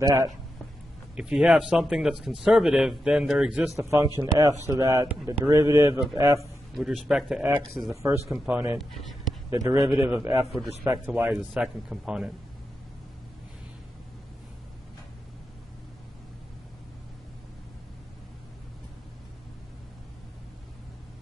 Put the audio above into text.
That if you have something that's conservative, then there exists a function f so that the derivative of f with respect to x is the first component, the derivative of f with respect to y is the second component.